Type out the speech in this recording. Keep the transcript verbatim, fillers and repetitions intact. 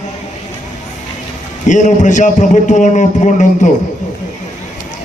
ಏನು ಪ್ರಜಾಪ್ರಭುತ್ವವನ್ನು ಒಪ್ಪಿಕೊಂಡಂತವ್ರು.